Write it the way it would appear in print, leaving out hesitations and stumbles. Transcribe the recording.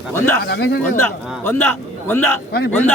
100 100 100 100 100.